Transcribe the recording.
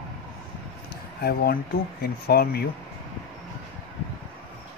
I want to inform you.